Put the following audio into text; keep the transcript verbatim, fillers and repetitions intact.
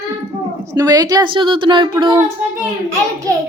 నువ్వు ఏ క్లాస్ చదువుతున్నావు ఇప్పుడు? ఎల్కేజీ.